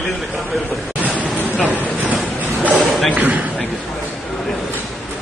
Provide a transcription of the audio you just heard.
Thank you, thank you.